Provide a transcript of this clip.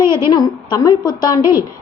இன்றைய தினம் தமிழ் புத்தாண்டில்.